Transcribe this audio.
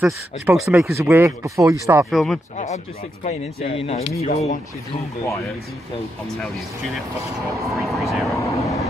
You're supposed to make us aware before you start filming. I'm just explaining so you know. If you're all quiet, I'll tell you. Juliet Foxtrot 330.